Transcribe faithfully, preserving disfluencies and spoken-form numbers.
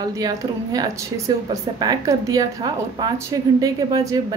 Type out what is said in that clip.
दिया था और उन्हें अच्छे से ऊपर से पैक कर दिया था। और पाँच छः घंटे के बाद जब।